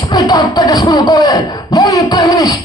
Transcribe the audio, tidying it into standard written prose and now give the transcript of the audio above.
Speaker থেকে শুরু করে মন্ত্রী।